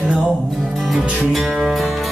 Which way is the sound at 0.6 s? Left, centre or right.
Centre.